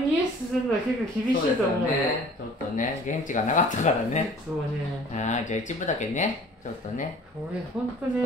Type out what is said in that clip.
イエスするのは結構厳しいと思うよ。そうですよね。ちょっとね、現地がなかったからね。そうね。はい、じゃあ一部だけね、ちょっとね。これ本当ね。